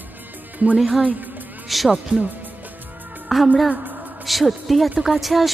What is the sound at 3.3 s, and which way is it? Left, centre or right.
A woman's voice, centre.